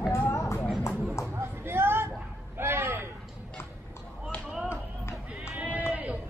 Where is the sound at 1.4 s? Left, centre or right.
Right.